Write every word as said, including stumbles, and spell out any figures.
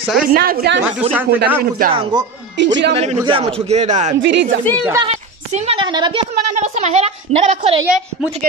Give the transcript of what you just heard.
Navyanse. Urikunda n'ibintu byawe. Ngo Injira mu- kugira ngo tugire nabi. Umviriza. Simva simva ngaha, nababwiye ko mbaga ntabose amahera narabakoreye mutege.